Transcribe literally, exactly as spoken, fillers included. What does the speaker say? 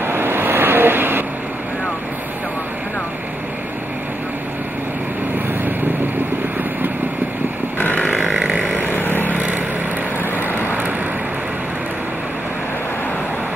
Ano? Ano?